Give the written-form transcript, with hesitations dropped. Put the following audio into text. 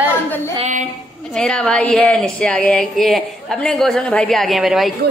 And मेरा भाई है निश्चय आ गया है, ये अपने गोस्वामी भाई भी आ गए हैं मेरे भाई।